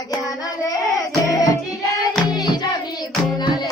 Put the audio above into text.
ज्ञानले जेठीले।